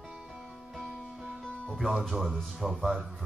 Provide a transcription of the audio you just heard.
Hope y'all enjoy this. It's called Fighting for.